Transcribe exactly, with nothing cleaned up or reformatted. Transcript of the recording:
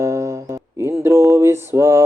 ఇంద్రో విశ్వా.